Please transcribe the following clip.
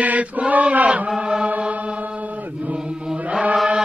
Twubaha.